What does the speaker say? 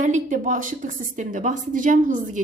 Özellikle bağışıklık sisteminde bahsedeceğim. Hızlı.